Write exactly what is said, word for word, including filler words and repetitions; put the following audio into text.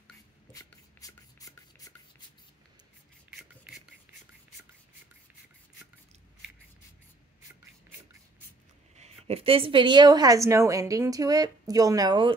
If this video has no ending to it, you'll know.